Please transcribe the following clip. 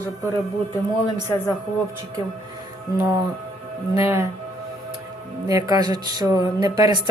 Перебути. Молимося за хлопчиків, но не, як кажуть, що не перестаємо.